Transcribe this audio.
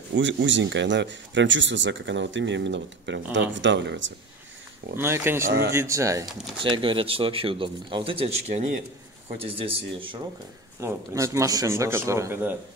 Узенькая, она прям чувствуется, как она вот ими именно вот прям вдавливается. Вот. Ну и, конечно, не DJI. DJI говорят, что вообще удобно. А вот эти очки, они хоть и здесь и широкая, ну, в принципе, это машина, да, которая? Широкая, да.